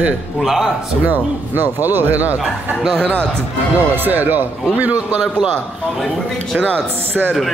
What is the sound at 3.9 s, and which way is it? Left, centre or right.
Speech, right.